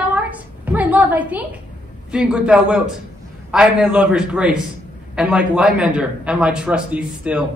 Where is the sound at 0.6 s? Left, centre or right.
Centre.